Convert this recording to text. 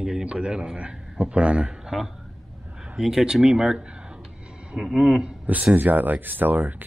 You didn't put that on there. What put on there? Huh? You ain't catching me, Mark. Mm-mm. This thing's got like stellar.